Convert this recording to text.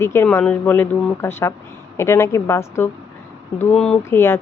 এদিকের মানুষ বলে দুমুখা সাপ, এটা নাকি বাস্তব দুমুখী।